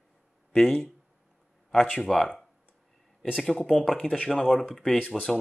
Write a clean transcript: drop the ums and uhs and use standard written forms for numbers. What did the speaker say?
Pay, ativar. Esse aqui é o cupom para quem está chegando agora no PicPay. Se você é um